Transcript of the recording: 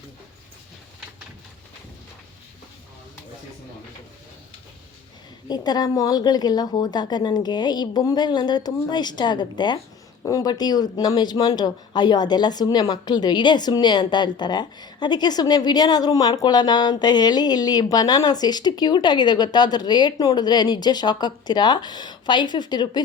ಈ ಥರ ಮಾಲ್ಗಳಿಗೆಲ್ಲ ಹೋದಾಗ ನನಗೆ ಈ ಬೊಂಬೆಗಳಂದರೆ ತುಂಬ ಇಷ್ಟ ಆಗುತ್ತೆ. ಬಟ್ ಇವ್ರು ನಮ್ಮ ಯಜಮಾನ್ರು, ಅಯ್ಯೋ ಅದೆಲ್ಲ ಸುಮ್ಮನೆ ಮಕ್ಕಳದು ಇಡೇ ಸುಮ್ಮನೆ ಅಂತ ಹೇಳ್ತಾರೆ. ಅದಕ್ಕೆ ಸುಮ್ಮನೆ ವಿಡಿಯೋನಾದರೂ ಮಾಡ್ಕೊಳ್ಳೋಣ ಅಂತ ಹೇಳಿ ಇಲ್ಲಿ ಬನಾನಾಸ್ ಎಷ್ಟು ಕ್ಯೂಟ್ ಆಗಿದೆ ಗೊತ್ತಾ? ಅದ್ರ ರೇಟ್ ನೋಡಿದ್ರೆ ನಿಜ ಶಾಕ್ ಆಗ್ತೀರಾ, 550 ರುಪೀಸ್.